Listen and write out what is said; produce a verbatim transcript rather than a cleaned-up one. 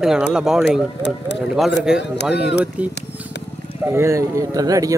நல்ல பவுலிங். ரெண்டு பால் இருக்குது. அந்த பாலுக்கு இருபத்தி ஏழு எட்டு ரன் அடிக்க.